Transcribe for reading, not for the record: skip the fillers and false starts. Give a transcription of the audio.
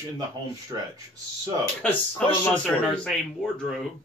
In the home stretch. So, Because some of us are in our same wardrobe.